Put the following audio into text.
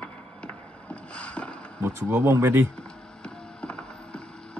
Một chú gấu bông Bendy.